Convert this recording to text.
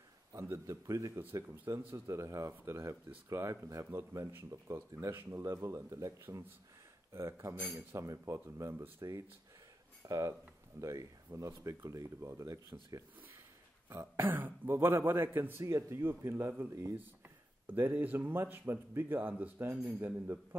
Under the political circumstances that I have described, and I have not mentioned, of course, the national level and elections coming in some important member states, and I will not speculate about elections here. But what I can see at the European level is there is a much, much bigger understanding than in the